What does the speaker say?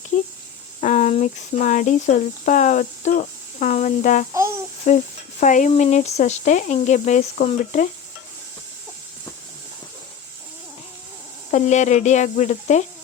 Mix ಮಾಡಿ ಸ್ವಲ್ಪ ಹೊತ್ತು, ಒಂದು 5 ಮಿನಿಟ್ಸ್ ಅಷ್ಟೇ ಹಿಂಗೆ ಬೇಯಿಸ್ಕೊಂಬಿಟ್ರೆ ಪಲ್ಯ ರೆಡಿ ಆಗಿಬಿಡುತ್ತೆ.